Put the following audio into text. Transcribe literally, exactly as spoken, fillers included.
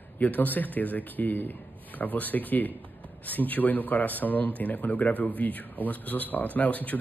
E eu tenho certeza que para você que sentiu aí no coração ontem, né, quando eu gravei o vídeo, algumas pessoas falam, né, eu senti o